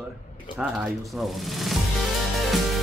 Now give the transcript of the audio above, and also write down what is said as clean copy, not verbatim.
Haha, Josen Haaland.